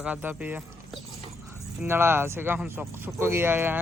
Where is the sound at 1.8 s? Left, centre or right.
Centre.